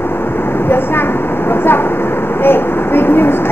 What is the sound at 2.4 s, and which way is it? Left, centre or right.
Vehicle, left.